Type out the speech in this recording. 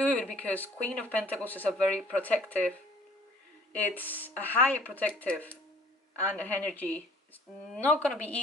Good, because Queen of Pentacles is a very protective, it's a higher protective and energy. It's not going to be